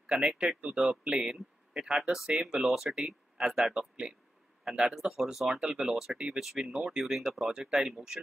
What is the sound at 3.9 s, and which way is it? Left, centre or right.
Speech, right.